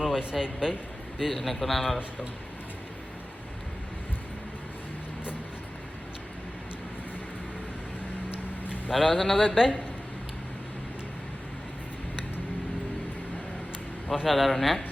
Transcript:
ভাই সাইদ ভাই দুইজনে কোন আনারস খাবো। ভালো আছেন না জাহিদ ভাই? অসাধারণ। হ্যাঁ।